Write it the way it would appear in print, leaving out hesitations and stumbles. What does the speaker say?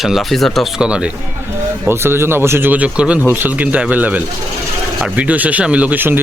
Lafiza tops কর্নারে হোলসেলের জন্য অবশ্যই যোগাযোগ করবেন, হোলসেল কিন্তু অ্যাভেলেবেল। আর ভিডিও শেষে আমি লোকেশন দিয়ে।